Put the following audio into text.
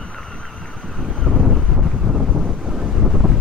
(no speech)